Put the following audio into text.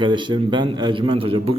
Kardeşlerim, ben Ercüment Hoca. Bugün